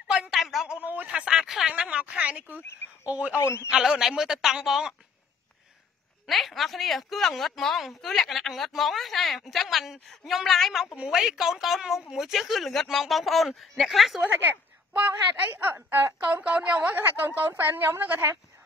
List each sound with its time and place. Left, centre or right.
0.3 s a sound: centre
0.7 s a sound: right
1.1 s a man's voice: centre
3.3 s a man's voice: left
3.7 s a man's voice: centre
6.2 s a woman's voice: centre
15.0 s a woman's voice: right
16.8 s a woman's voice: right